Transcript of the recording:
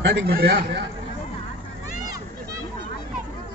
Batting பண்றியா?